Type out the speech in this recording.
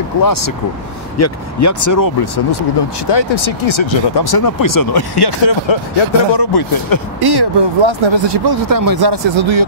Класику. Як це робиться? Ну, слухайте, ну, читайте всі Кісінджера, там все написано, як треба робити. І, власне, ви зачепили цю тему, і зараз я задаю.